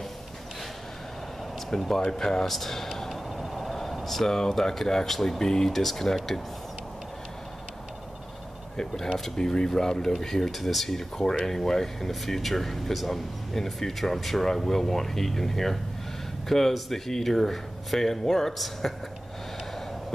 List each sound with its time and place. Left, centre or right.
1.7 s speech: left
2.0 s speech: centre
2.4 s speech: centre
3.1 s a sound: centre
4.0 s speech: centre
8.7 s speech: centre
10.5 s speech: centre
11.4 s speech: centre